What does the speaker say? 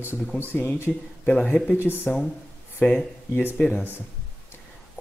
Subconsciente pela repetição, fé e esperança.